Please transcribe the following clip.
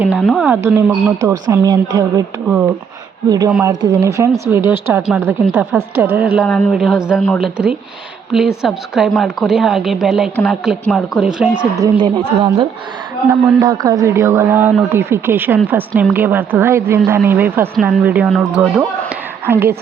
ನಾನು ಅದು ನಿಮಗೂ ತೋರ್ಸಮಿ ಅಂತ ಹೇಳಿಬಿಟ್ಟು ವಿಡಿಯೋ ಮಾಡ್ತಿದ್ದೀನಿ friends. Video start ಮಾಡೋದಕ್ಕಿಂತ ಫಸ್ಟ್ ಯಾರ್ಯಾರೆಲ್ಲ ನನ್ನ ವಿಡಿಯೋ ಹೊಸ್ದಾಗಿ ನೋಡ್ಲತ್ತೀರಿ, ಪ್ಲೀಸ್ ಸಬ್ಸ್ಕ್ರೈಬ್ ಮಾಡ್ಕೊರಿ, ಹಾಗೆ ಬೆಲ್ ಐಕನ್ನ ಕ್ಲಿಕ್ ಮಾಡ್ಕೊರಿ ಫ್ರೆಂಡ್ಸ್. ಇದರಿಂದ ಏನಾಯ್ತದ ಅಂದ್ರೆ ನಮ್ಮ ಮುಂದೆ ಹಾಕೋ ವಿಡಿಯೋಗಳ ನೋಟಿಫಿಕೇಷನ್ ಫಸ್ಟ್ ನಿಮಗೆ ಬರ್ತದೆ. ಇದರಿಂದ ನೀವೇ ಫಸ್ಟ್ ನನ್ನ ವಿಡಿಯೋ ನೋಡ್ಬೋದು. ಹಾಗೆ.